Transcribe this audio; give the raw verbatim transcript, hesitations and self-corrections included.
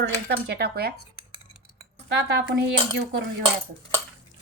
एक चमचा टाकूया. आता आपण हे एक जीव करून घेऊया असं.